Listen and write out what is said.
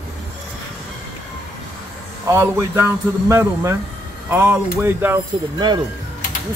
All the way down to the metal, man. All the way down to the metal. You